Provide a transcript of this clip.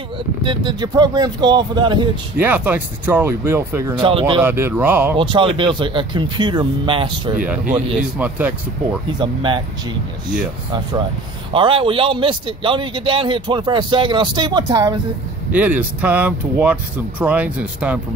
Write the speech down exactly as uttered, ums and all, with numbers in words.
Did, did your programs go off without a hitch? Yeah, thanks to Charlie Bill figuring out what Charlie Bill. I did wrong. Well, Charlie Bill's a, a computer master. of Yeah, he, what he is. He's my tech support. He's a Mac genius. Yes. That's right. All right, well, y'all missed it. Y'all need to get down here twenty-first Saginaw. Steve, what time is it? It is time to watch some trains, and it's time for